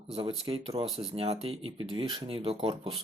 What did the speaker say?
Заводський трос знятий і підвішений до корпусу.